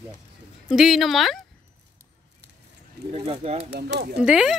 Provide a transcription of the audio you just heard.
Hindi naman. Hindi naglasa. Hindi.